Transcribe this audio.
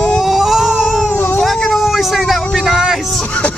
Oh, if I could always sing, that would be nice.